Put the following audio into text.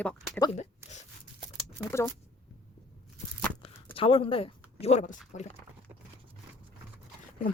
대박. 대박인데? 너무 예쁘죠? 4월호인데 6월에 받았어. 말이 돼. 이건.